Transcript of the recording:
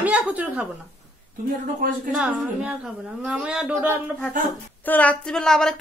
আমি আর কচুরি খাবো না। তুমি আর ডোডো না, আমি আর খাবো না। আমি আর ডোডো আমরা ভাত খাবো। তো রাত্রিবেলা আবার।